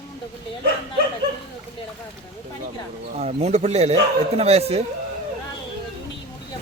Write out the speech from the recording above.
மூன்று பிள்ளைகள், நான் தான் கிடக்கு பிள்ளைகளை பார்க்குறது, படிக்கிறாங்க. மூன்று பிள்ளைகள். எத்தனை வயசு? ஒரு ஆள் யூனி முடிய.